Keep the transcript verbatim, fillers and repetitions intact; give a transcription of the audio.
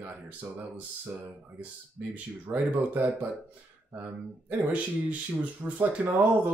Got here. So that was, uh, I guess maybe she was right about that. But um, anyway, she, she was reflecting on all those.